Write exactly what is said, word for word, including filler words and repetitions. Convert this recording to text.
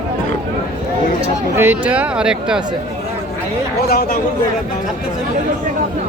এইটা আর একটা আছে।